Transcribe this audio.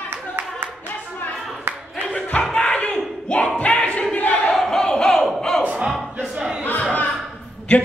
They would come by you, walk past you, and be like, ho, ho, ho, ho. Yes, sir. Yes, sir. Get